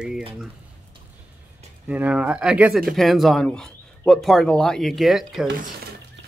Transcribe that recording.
And you know, I guess it depends on what part of the lot you get, because